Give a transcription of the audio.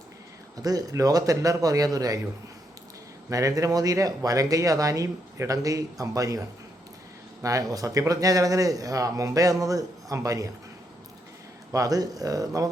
അത് ലോകത്തെല്ലാവർക്കും അറിയാവുന്നൊരു കാര്യമാണ്. നരേന്ദ്രമോദിയുടെ വലം കൈ അദാനിയും ഇടം കൈ അംബാനിയുമാണ്. സത്യപ്രതിജ്ഞാ ചടങ്ങിൽ മുമ്പേ വന്നത് അംബാനിയാണ്. അപ്പോൾ അത് നമുക്ക്.